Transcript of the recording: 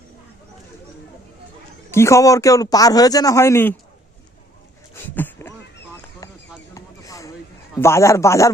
কি খবর, কেউ পার হয়েছে না হয়নি? বাজার বাজার।